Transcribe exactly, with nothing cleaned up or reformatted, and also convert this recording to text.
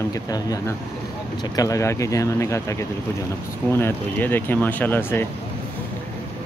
की तरफ जो है ना चक्कर लगा के जाए, मैंने कहा ताकि दिल को जो है ना सुकून है। तो ये देखें माशाल्लाह से।